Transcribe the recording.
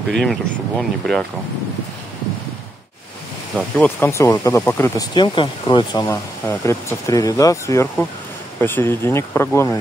Периметру, чтобы он не брякал. Так, и вот в конце уже, когда покрыта стенка, кроется она, крепится в три ряда сверху, посередине к прогону.